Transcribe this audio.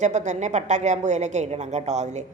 അപ്പം തന്നെ പട്ട, ഗ്രാമ്പു, ഏലക്ക ഇടണം കേട്ടോ അതിൽ.